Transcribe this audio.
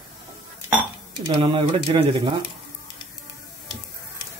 இப்போ நம்ம இது கூட ஜீரகம் சேர்த்துக்கலாம்.